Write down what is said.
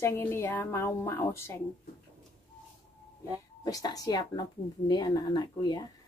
Oseng ini ya, mau mak oseng. Wis tak siapno bumbune, anak-anakku ya.